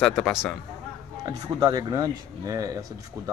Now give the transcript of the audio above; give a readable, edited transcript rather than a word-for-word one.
Está passando? A dificuldade é grande, né? Essa dificuldade.